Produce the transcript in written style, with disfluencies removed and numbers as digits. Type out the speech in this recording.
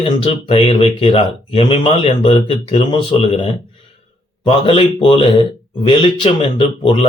என்று பெயர் வைக்கிறார். எமிமாள் என்பதற்கு திரும்ப சொல்லுகிறேன், பகலை போல வெளிச்சம் என்று பொருளாக.